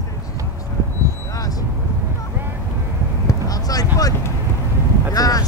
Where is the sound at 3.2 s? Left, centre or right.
Left.